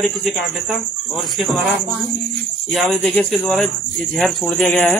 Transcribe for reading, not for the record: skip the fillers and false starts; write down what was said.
किसी काट लेता और इसके द्वारा ये आप देखिए, इसके द्वारा ये जहर छोड़ दिया गया है।